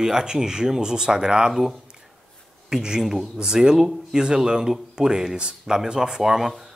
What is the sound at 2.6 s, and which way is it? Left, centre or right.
Speech, centre.